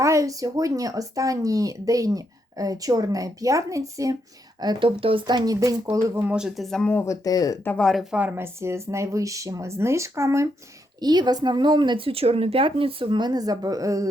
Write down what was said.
Вітаю! Сьогодні останній день Чорної п'ятниці, тобто останній день, коли ви можете замовити товари Фармасі з найвищими знижками. І в основному на цю Чорну п'ятницю в мене